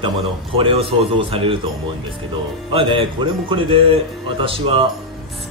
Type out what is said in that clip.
たもの、これを想像されると思うんですけど、まあね、これもこれで私は好